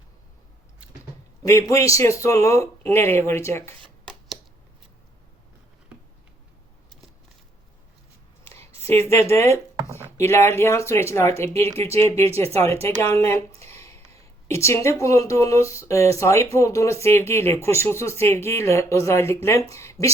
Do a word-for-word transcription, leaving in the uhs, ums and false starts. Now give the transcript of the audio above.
Ve bu işin sonu nereye varacak? Sizde de ilerleyen süreçlerde bir güce, bir cesarete gelme, içinde bulunduğunuz, sahip olduğunuz sevgiyle, koşulsuz sevgiyle özellikle bir